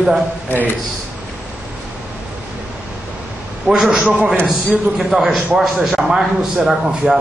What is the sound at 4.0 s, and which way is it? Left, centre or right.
Speech, centre.